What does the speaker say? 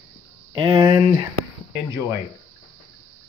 And enjoy.